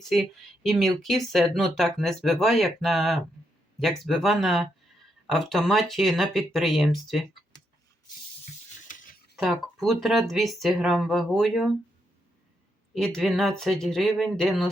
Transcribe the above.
І мілкі все одно так не збиває, як збива на автоматі на підприємстві. Так, пудра 200 грам вагою і 12 гривень.